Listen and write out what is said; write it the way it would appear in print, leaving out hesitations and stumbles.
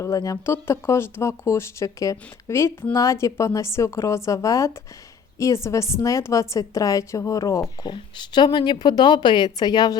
Тут також два кущики від Наді Панасюк Розавет із весни 23-го року. Що мені подобається, я вже